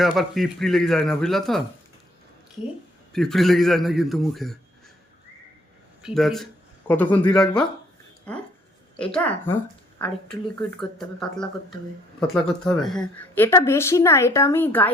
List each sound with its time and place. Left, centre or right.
0.0 s speech: centre
3.1 s speech: centre
6.0 s speech: centre
9.0 s speech: centre
12.8 s a woman's voice: centre